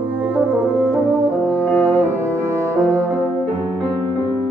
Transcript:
(no speech)